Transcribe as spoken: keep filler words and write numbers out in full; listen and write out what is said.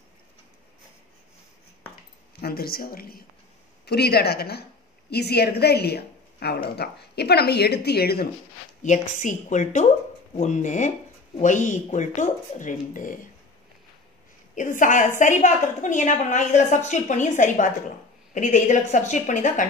வந்துருச்சா வரலையா? புரியுதாடா கண்ணா? ஈஸியாக இருக்குதா இல்லையா? அவ்வளவுதான். இப்போ நம்ம எடுத்து எழுதணும். X equal to ஒன்று, Y equal to ரெண்டு. இது ச சரி பார்க்கறதுக்கு நீ என்ன பண்ணலாம், இதில் சப்ஸ்டியூட் பண்ணியும் சரி பார்த்துக்கலாம். புரியுதா? இதில் சப்ஸ்டியூட் பண்ணி தான்.